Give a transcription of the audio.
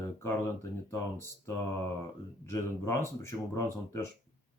Карл Ентоні Таунс та Джейлен Брансон. Причому Брансон теж.